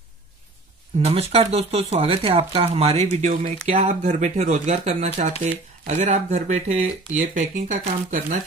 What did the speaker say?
नमस्कार दोस्तों, स्वागत है आपका हमारे वीडियो में। क्या आप घर बैठे रोजगार करना चाहते हैं? अगर आप घर बैठे ये पैकिंग का काम करना